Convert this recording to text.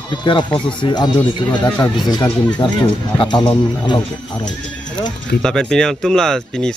Pikir apotsi ando nelitum ladak Karbi Sengkan Kimi karcho katalon along ke arong. Lapen pini nangtum la pini.